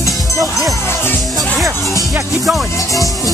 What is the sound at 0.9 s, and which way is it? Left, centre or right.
Music, left.